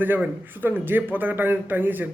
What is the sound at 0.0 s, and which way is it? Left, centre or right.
A man's voice, right.